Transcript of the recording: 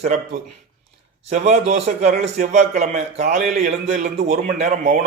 சிறப்பு. செவ்வாய் தோசைக்காரர்கள் செவ்வாய்க்கிழமை காலையில் எழுந்ததுலேருந்து 1 மணி நேரம் மௌனம்.